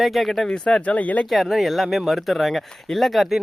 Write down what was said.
இலக்கியா கிட்ட விசாரிச்சாலும் இலக்கியா இருந்தா எல்லாமே மறுத்துறாங்க. இல்ல கார்த்தி,